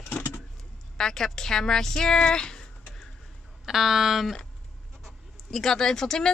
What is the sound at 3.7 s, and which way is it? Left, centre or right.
Speech, centre.